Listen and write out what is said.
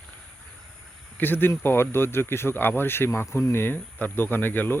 কিছুদিন পর দরিদ্র কৃষক আবার সেই মাখন নিয়ে তার দোকানে গেল।